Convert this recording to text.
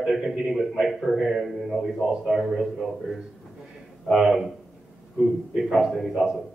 They're competing with Mike Perham and all these all-star Rails developers, who big props to him, he's awesome.